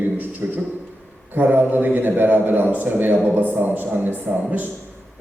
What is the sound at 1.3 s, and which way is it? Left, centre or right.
A man's voice, right.